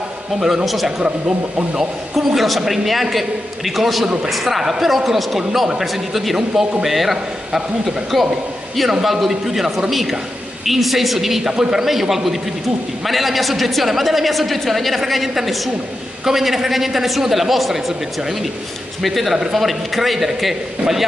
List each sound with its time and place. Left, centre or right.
0.7 s a woman's voice: centre
2.1 s a woman's voice: centre
11.5 s a man's voice: centre
11.8 s a woman's voice: centre
19.0 s a woman's voice: centre